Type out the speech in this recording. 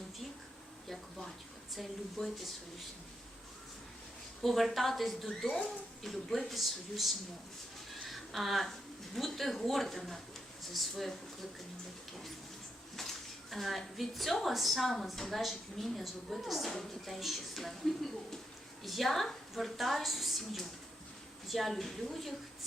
Чоловік як батько — це любити свою сім'ю. Повертатись додому і любити свою сім'ю. Бути гордими за своє покликання батьківства. Від цього саме залежить вміння зробити своїх дітей щасливими. Я вертаюсь у сім'ю. Я люблю їх.